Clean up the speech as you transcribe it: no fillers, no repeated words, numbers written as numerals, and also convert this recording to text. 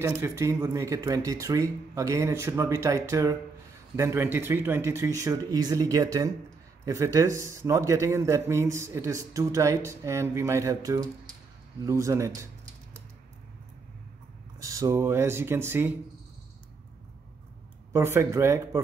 And 15 would make it 23. Again, it should not be tighter than 23. 23 should easily get in. If it is not getting in, that means it is too tight and we might have to loosen it. So as you can see, perfect drag,